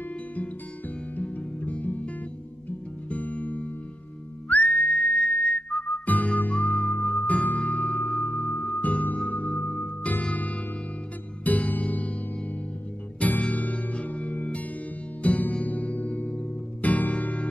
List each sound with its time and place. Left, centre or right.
1.1 s music: left
3.1 s music: left
4.5 s whistling: left
5.9 s music: left
13.2 s music: left